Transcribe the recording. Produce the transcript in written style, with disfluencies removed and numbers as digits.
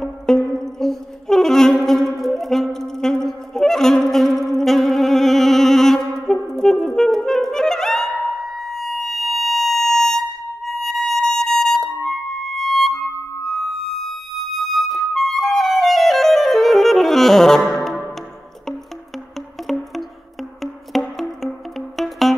(no speech)